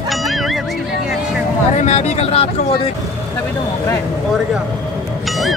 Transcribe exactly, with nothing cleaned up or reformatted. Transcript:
Appearance अच्छी लगी अक्षय कुमार। अरे मैं भी कल रात को वो देख, तभी तो मौका है। और क्या।